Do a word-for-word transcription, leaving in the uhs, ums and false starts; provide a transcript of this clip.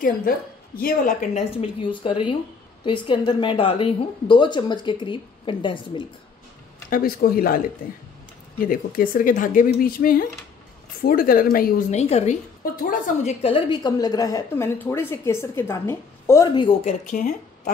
के अंदर ये वाला condensed milk use कर रही हूँ, तो इसके अंदर मैं डाल रही हूँ दो चम्मच के करीब कंडेंस्ड मिल्क। अब इसको हिला लेते हैं। ये देखो केसर के धागे भी बीच में हैं। फूड कलर मैं यूज़ नहीं कर रही और थोड़ा सा मुझे कलर भी कम लग रहा है तो मैंने थोड़े से केसर के दाने और भिगो के रखे हैं।